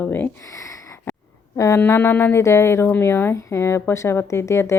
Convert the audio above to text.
হবে। নানা নানিরা এরকমই হয়, পয়সা পাতি দিয়ে দেয়।